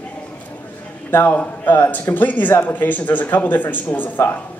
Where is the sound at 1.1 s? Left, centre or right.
Left.